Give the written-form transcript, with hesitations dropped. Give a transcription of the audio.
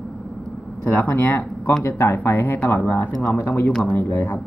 เสร็จแล้วคราวนี้กล้องจะจ่ายไฟให้ตลอดเวลาซึ่งเราไม่ต้องไปยุ่งกับมันอีกเลยครับ